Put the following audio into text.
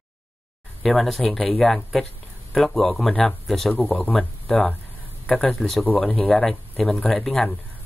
Thì mà nó sẽ hiển thị ra cái log gọi của mình ha, lịch sử cuộc gọi của mình, tức là các cái lịch sử cuộc gọi nó hiện ra đây. Thì mình có thể tiến hành.